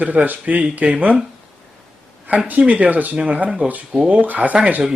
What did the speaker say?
드렸다시피 이 게임은 한 팀이 되어서 진행을 하는 것이고 가상의 적이.